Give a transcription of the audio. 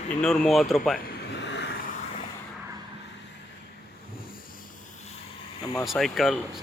230 ರೂಪಾಯಿ. ನಮ್ಮ ಸೈಕಲ್.